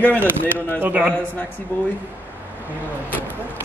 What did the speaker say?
Go with those needle nose pliers, Maxi boy.